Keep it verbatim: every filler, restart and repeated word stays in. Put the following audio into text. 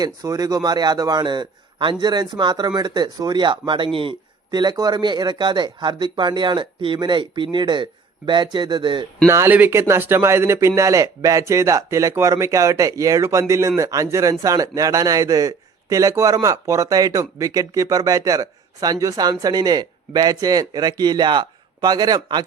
സൂര്യകുമാർ യാദവാണ്. അഞ്ച് റൺസ് മാത്രമെടുത്ത് സൂര്യ മടങ്ങി. തിലക് വർമ്മയെ ഇറക്കാതെ ഹാർദിക് പാണ്ഡ്യയാണ് ടീമിനായി പിന്നീട് ബാറ്റ് ചെയ്തത്. നാല് വിക്കറ്റ് നഷ്ടമായതിന് പിന്നാലെ ബാറ്റ് ചെയ്ത തിലക് വർമ്മയ്ക്കാകട്ടെ ഏഴു പന്തിൽ നിന്ന് അഞ്ച് റൺസാണ് നേടാനായത്. Tilak Varma പുറത്തായിട്ടും wicket keeper batter Sanju സാംസണിനെ bat ചെയ്യാൻ ഇറക്കിയില്ല. പകരം.